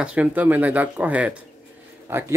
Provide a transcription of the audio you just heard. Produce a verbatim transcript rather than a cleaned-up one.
As fêmeas também na idade correta. Aqui.